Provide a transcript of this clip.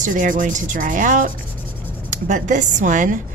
They are going to dry out. But this one,